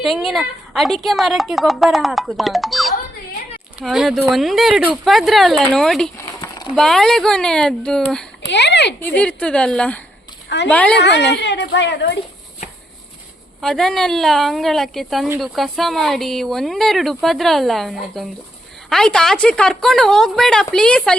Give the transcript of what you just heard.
ತೆಂಗಿನ ಅಡಿಕೆ ಮರಕ್ಕೆ ಗೊಬ್ಬರ ಹಾಕುದ ಅವನದು ಒಂದೆರಡು ಉಪದ್ರ ಅಲ್ಲ ನೋಡಿ. ಬಾಳೆಗೊನೆ ಅದು ಇದಿರ್ತದಲ್ಲ ಬಾಳೆಗೊನೆ, ಅದನ್ನೆಲ್ಲ ಅಂಗಳಕ್ಕೆ ತಂದು ಕಸ ಮಾಡಿ ಒಂದೆರಡು ಉಪದ್ರ ಅಲ್ಲ ಅವನದೊಂದು. ಆಯ್ತು, ಆಚೆ ಕರ್ಕೊಂಡು ಹೋಗ್ಬೇಡ ಪ್ಲೀಸ್. ಅಲ್ಲಿ.